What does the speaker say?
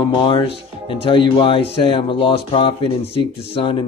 Mars and tell you why I say I'm a lost prophet and seek the sun and